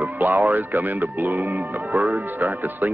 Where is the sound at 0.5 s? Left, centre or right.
Right.